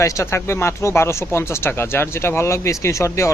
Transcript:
প্রাইসটা থাকবে মাত্র 1250 টাকা। যার যেটা ভালো লাগবে স্ক্রিনশট দিয়ে।